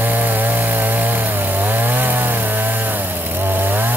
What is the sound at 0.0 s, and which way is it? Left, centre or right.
Chainsaw, right.